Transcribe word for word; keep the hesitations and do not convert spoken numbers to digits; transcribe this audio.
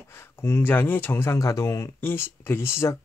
공장이 정상 가동이 되기 시작.